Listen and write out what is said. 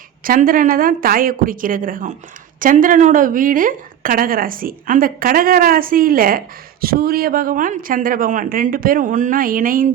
சந்திரனை தான் தாயை குறிக்கிற கிரகம். சந்திரனோட வீடு கடகராசி. அந்த கடகராசியில் சூரிய பகவான், சந்திர பகவான் ரெண்டு பேரும் ஒன்றா இணைந்து.